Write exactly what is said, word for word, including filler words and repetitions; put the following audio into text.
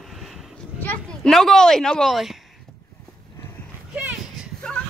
Justin. No goalie, no goalie.